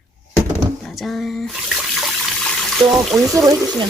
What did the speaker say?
짜잔. 좀 온수로 해주시면.